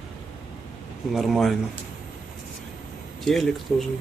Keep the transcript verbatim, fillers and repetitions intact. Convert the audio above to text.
Нормально. Телек тоже.